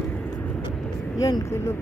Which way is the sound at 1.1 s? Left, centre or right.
Left.